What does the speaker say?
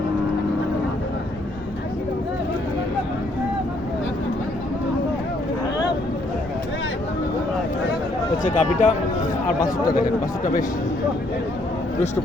হচ্ছে গাভীটা আর বাছুরটা দেখেন, বাছুরটা বেশ রুষ্ট।